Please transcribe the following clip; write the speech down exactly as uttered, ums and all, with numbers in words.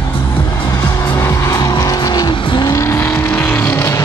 (no speech)